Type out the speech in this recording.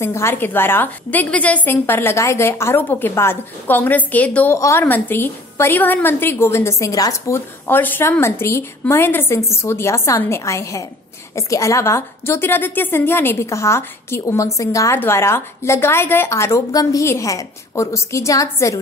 सिंघार के द्वारा दिग्विजय सिंह पर लगाए गए आरोपों के बाद कांग्रेस के दो और मंत्री, परिवहन मंत्री गोविंद सिंह राजपूत और श्रम मंत्री महेंद्र सिंह सिसोदिया सामने आए हैं। इसके अलावा ज्योतिरादित्य सिंधिया ने भी कहा कि उमंग सिंघार द्वारा लगाए गए आरोप गंभीर हैं और उसकी जांच जरूरी।